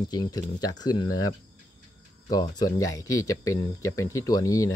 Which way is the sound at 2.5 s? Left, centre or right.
Centre.